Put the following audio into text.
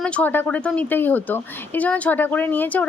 ছটা করে তো নিতেই হতো, এই জন্য ছটা করে নিয়েছে। ওরা।